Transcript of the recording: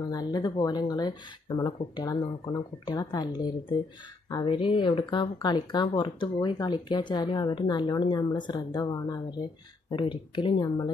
നല്ലതുപോലെ നിങ്ങൾ നമ്മളെ കുട്ടികളെ നോക്കണം. കുട്ടികളെ തല്ലരുത്. അവർ എവിടേക്കാ കളിക്കാൻ പുറത്ത് പോയി കളിക്കുക വെച്ചാലും അവർ നല്ലോണം നമ്മളെ ശ്രദ്ധ വേണം. അവരൊരിക്കലും നമ്മൾ.